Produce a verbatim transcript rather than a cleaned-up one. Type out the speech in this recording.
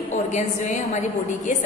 Organs जो है हमारी बॉडी के।